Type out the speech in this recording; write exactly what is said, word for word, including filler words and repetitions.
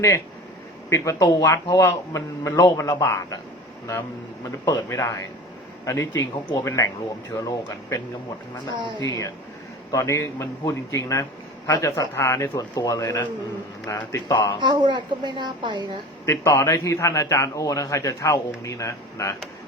นี่ ปิดประตูวัดเพราะว่ามันมันโรคมันระบาดอะนะมันมันเปิดไม่ได้ อันนี้จริงเขากลัวเป็นแหล่งรวมเชื้อโรคกันเป็นกันหมดทั้งนั้นนะทุกที่อะ ตอนนี้มันพูดจริง ๆ นะ ถ้าจะศรัทธาในส่วนตัวเลยนะอืมนะติดต่อ พาหุรัตน์ก็ไม่น่าไปนะ ติดต่อได้ที่ท่านอาจารย์โอ้นะใครจะเช่าองค์นี้นะนะ